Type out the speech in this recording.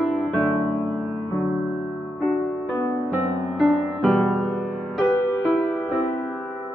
(no speech)